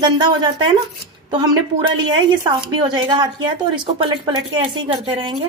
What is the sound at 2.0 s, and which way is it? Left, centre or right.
A woman's voice, centre.